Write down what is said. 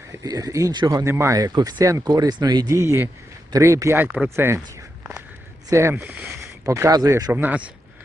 Іншого немає. Коефіцієнт корисної дії 3-5%. Це показує, що в нас